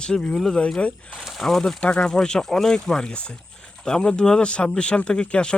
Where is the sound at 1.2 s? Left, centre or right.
Centre.